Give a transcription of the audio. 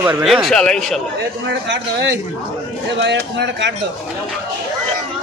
পারবে না? ইনশাল্লাহ ইনশাল্লাহ। তোমার একটা কার্ড দাও, এই ভাই, তোমার একটা কার্ড দাও।